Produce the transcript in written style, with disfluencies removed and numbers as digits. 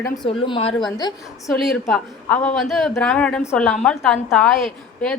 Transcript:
சொல்லுமாறு வந்து சொல்லியிருப்பா. அவள் வந்து பிராமணரிடம் சொல்லாமல் தன் தாய்.